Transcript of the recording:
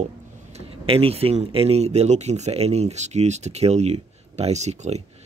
Anything, they're looking for any excuse to kill you, basically.